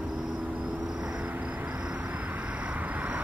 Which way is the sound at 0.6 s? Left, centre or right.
Centre.